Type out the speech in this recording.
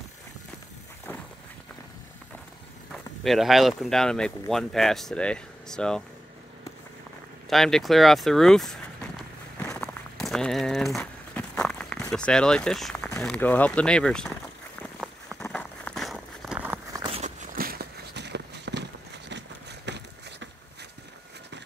We had a high lift come down and make one pass today, so time to clear off the roof and the satellite dish and go help the neighbors.